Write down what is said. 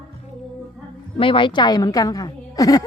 ไม่ไว้ใจเหมือนกันค่ะ